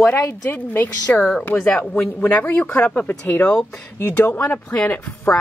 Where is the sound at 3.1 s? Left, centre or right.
Left.